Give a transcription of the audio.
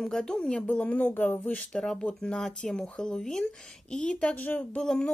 Году у меня было много вышито работ на тему Хэллоуин, и также было много.